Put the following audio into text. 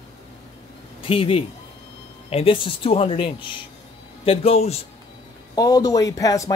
TV, and this is 200 inch, that goes all the way past my